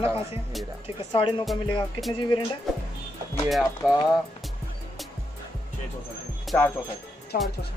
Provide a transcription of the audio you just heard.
कहाँ से? ये रहा। ठीक है, 9.5 का मिलेगा। कितने जीबी वेरिएंट है? ये है आपका 464। 464।